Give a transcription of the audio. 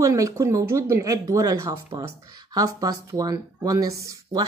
ما يكون موجود بنعد ورا ال half past، half past 1 ونصف.